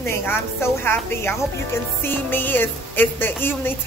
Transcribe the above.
I'm so happy. I hope you can see me. It's the evening.